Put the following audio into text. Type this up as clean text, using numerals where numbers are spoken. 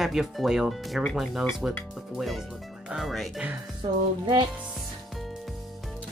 Have your foil. Everyone knows what the foils look like. All right, so next.